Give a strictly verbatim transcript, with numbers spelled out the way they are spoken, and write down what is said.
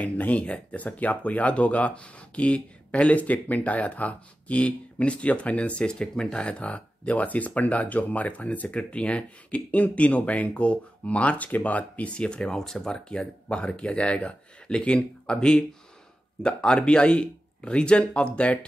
नहीं है। जैसा कि आपको याद होगा कि पहले स्टेटमेंट आया था कि ministry of finance से स्टेटमेंट आया था, देवाशीष पंडा जो हमारे फाइनेंस सेक्रेटरी हैं, कि इन तीनों बैंक को मार्च के बाद पीसीए फ्रेमआउट से बाहर किया बाहर किया जाएगा। लेकिन अभी the R B I reason of that।